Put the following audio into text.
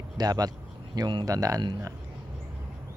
Dapat yung tandaan na.